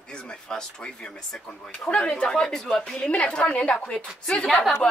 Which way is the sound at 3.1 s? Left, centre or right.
Left.